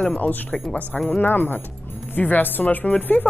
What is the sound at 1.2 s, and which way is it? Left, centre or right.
A woman's voice, left.